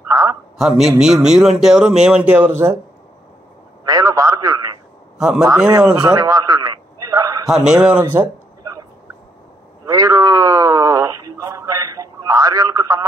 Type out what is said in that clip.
మీరు అంటే ఎవరు, మేమంటే ఎవరు సార్? నేను భారతీయుడిని. మరి మేమెవరు సార్? నివాసుడిని. మేమెవరు సార్? మీరు ఆర్యులకు సంబంధించి.